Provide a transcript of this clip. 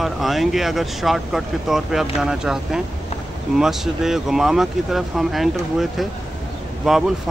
आएंगे अगर शॉर्टकट के तौर पे आप जाना चाहते हैं। मस्जिद गमामा की तरफ हम एंटर हुए थे बाबुल।